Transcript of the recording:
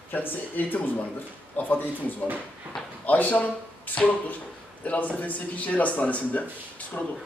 Kendisi eğitim uzmanıdır. AFAD eğitim uzmanı. Ayşe Hanım psikologdur. Elazığ Fethi Sekin Şehir Hastanesi'nde psikolog.